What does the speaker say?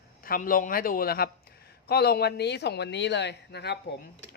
ทำลงให้ดูนะครับ ก็ลงวันนี้ส่งวันนี้เลยนะครับผม